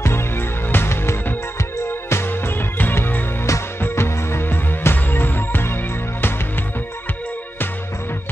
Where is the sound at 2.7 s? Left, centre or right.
Left.